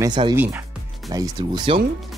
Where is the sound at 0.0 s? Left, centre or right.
Centre.